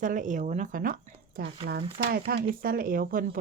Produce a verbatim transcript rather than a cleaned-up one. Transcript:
สราเอลเนาะค่ะเนาะจากหลานชายทางอิสราเอลเพิ่น